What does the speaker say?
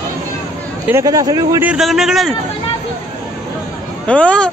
لکه دا سړي خو ډېر دغه نه کړل. ها؟